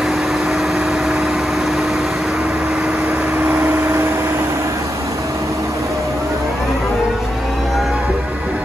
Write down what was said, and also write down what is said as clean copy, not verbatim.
(no speech)